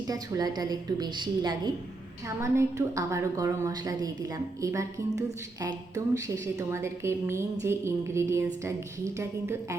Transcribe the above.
এটা ছোলার ডাল একটু বেশিই লাগে। সামান্য একটু আবারও গরম মশলা দিয়ে দিলাম। এবার কিন্তু একদম শেষে তোমাদেরকে মেন যে ইনগ্রিডিয়েন্টসটা, ঘিটা কিন্তু।